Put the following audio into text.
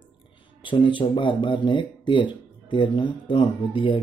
6 ને 6 12, 12 ને 1 13, 13ના 3 વધ્યા.